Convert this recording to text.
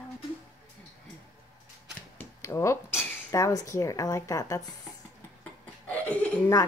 Oh, that was cute. I like that. That's not